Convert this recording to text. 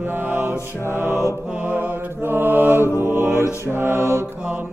Clouds shall part, the Lord shall come.